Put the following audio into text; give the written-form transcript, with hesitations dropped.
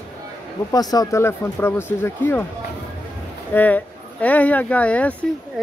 Vou passar o telefone para vocês aqui, ó. É RHS.